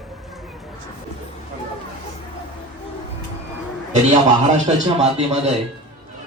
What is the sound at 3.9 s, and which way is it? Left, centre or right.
A man's voice, right.